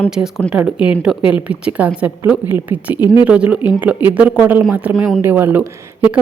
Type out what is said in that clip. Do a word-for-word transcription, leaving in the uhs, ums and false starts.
చేసుకుంటాడు. ఏంటో వీళ్ళ పిచ్చి కాన్సెప్ట్లు, వీళ్ళ పిచ్చి. ఇన్ని రోజులు ఇంట్లో ఇద్దరు కోడలు మాత్రమే ఉండేవాళ్ళు. ఇక.